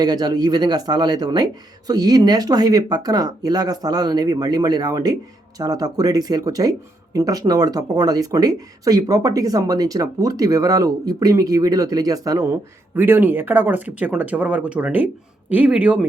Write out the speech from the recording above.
గజాలు ఈ విధంగా స్థలాలు అయితే ఉన్నాయి. సో ఈ నేషనల్ హైవే పక్కన ఇలాగ స్థలాలు అనేవి మళ్ళీ మళ్ళీ రావండి. చాలా తక్కువ రేటుకి సేల్కి వచ్చాయి. ఇంట్రెస్ట్ ఉన్న వాళ్ళు తప్పకుండా తీసుకోండి. సో ఈ ప్రాపర్టీకి సంబంధించిన పూర్తి వివరాలు ఇప్పుడు మీకు ఈ వీడియోలో తెలియజేస్తాను. వీడియోని ఎక్కడా కూడా స్కిప్ చేయకుండా చివరి వరకు చూడండి. ఈ వీడియో.